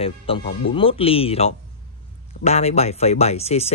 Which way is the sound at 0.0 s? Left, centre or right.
Centre.